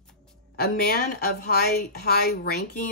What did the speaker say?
A man of high ranking.